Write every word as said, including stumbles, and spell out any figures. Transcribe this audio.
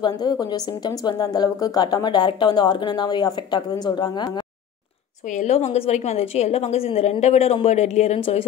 வந்து கொஞ்சம் சிம்டம்ஸ் வந்து அந்த அளவுக்கு காட்டாமல் டேரெக்டாக வந்து ஆர்கனை தான் அஃபெக்ட் ஆகுதுன்னு சொல்கிறாங்க. So yellow fungus வரைக்கும் வந்துச்சு. எல்லோ ஃபங்கஸ் இந்த ரெண்டை விட ரொம்ப டெட்லியர்னு சொல்லி.